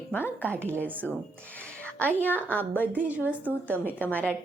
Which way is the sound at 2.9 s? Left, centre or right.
Right.